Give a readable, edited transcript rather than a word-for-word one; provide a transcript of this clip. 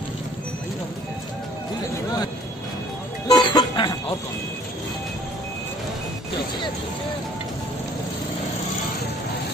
और कौन?